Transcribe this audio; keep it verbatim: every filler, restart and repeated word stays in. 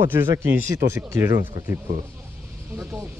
駐車禁止として切れるんですか、切符。あと。